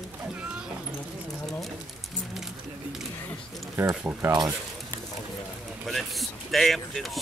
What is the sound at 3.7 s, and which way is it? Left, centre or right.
Speech, right.